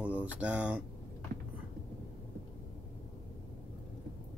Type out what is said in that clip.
Pull those down.